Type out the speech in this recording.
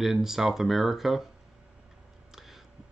In South America.